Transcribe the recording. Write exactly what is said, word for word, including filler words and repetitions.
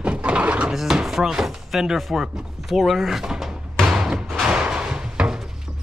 This is the front fender for a four runner.